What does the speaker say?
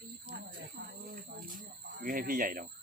นี่ให้พี่ใหญ่เรา